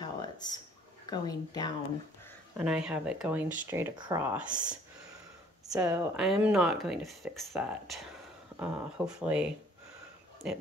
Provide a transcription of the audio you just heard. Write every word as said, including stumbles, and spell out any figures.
How it's going down and I have it going straight across. So I am not going to fix that. Uh, hopefully it